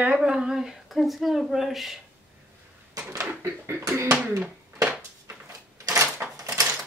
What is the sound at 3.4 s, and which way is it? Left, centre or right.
Speech, right.